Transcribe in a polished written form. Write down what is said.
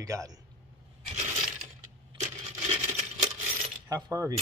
You gotten? How far have you